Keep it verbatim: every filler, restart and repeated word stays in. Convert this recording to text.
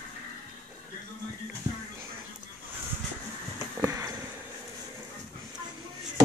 Guess I'm not getting to try those spatulas.